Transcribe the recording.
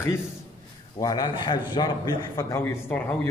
Voilà الحاجة ربي يحفظها ويسترها.